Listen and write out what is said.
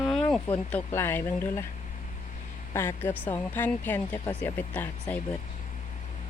งฝนตกหลายเบิ่งดูล่ะ ป่าเกือบ2,000แผ่นจะก็เสียไปตากใส่เบิด